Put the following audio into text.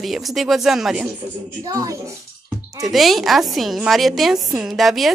Você tem quantos anos, Maria? 2. Você tem? Assim. Maria tem assim. Davi.